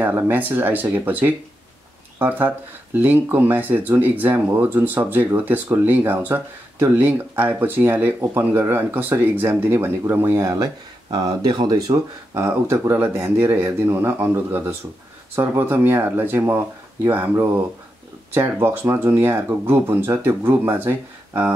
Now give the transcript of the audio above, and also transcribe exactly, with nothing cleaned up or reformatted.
यहाँहरूलाई म्यासेज आइसकेपछि, अर्थात् लिङ्कको म्यासेज, जुन इक्जाम हो, जुन सब्जेक्ट हो, त्यसको लिङ्क आउँछ। त्यो लिङ्क आएपछि यहाँले ओपन गरेर अनि कसरी इक्जाम दिने भन्ने कुरा म यहाँहरूलाई देखाउँदैछु। उक्त कुरालाई ध्यान दिएर हेरिदिनु हुन अनुरोध गर्दछु। सर्वप्रथम यहाँहरूलाई चाहिँ म यो हाम्रो च्याट बक्समा जुन यहाँहरूको ग्रुप हुन्छ, त्यो ग्रुपमा चाहिँ।